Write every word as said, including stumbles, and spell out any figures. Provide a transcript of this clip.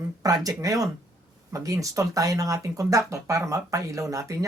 project ngayon. Mag-install tayo ng ating conductor para mapailaw natin yan.